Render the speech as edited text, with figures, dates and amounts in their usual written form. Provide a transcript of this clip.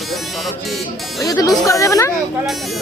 ওই যদি লুজ করা যাবে না?